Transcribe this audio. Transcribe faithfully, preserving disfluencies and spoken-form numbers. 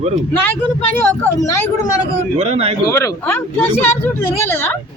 నాయకుని పని ఒక నాయకుడు మనకు ఎవరు? ఆ, కేసీఆర్ చుట్టూ తిరగలేదా?